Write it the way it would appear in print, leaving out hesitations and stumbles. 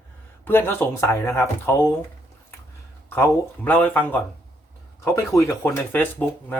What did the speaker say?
เพื่อนเขาสงสัยนะครับเขา ผมเล่าให้ฟังก่อน เขาไปคุยกับคนใน Facebook นะ